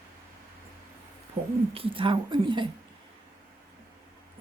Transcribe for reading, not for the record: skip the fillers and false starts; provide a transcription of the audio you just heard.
ผงขี้เถ้าไม่ใช่